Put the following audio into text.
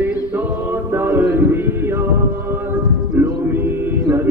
Hristos a înviat, lumină.